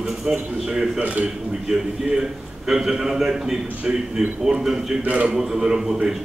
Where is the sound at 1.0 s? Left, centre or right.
Right.